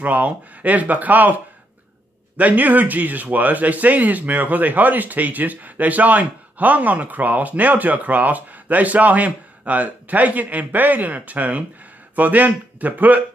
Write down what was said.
Wrong is because they knew who Jesus was. They seen his miracles. They heard his teachings. They saw him hung on the cross, nailed to a cross. They saw him taken and buried in a tomb. For them to put